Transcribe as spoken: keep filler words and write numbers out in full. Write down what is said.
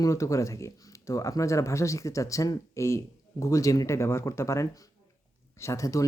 মূলত করে থাকি। তো আপনারা যারা ভাষা শিখতে চাচ্ছেন, এই গুগল জেমিনিটা ব্যবহার করতে পারেন। সাথে তো।